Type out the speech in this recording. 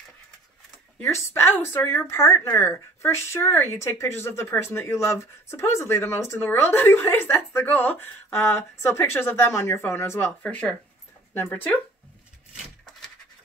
Your spouse or your partner. For sure, you take pictures of the person that you love supposedly the most in the world. Anyways, that's the goal. So pictures of them on your phone as well, for sure. Number two.